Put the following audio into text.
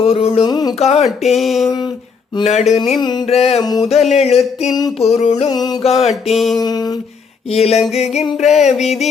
பொருளும் காட்டி நடுநின்ற முதலெழுத்தின் பொருளும் காட்டி இலங்குகின்ற விதி.